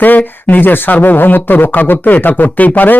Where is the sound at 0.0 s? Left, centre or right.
Left.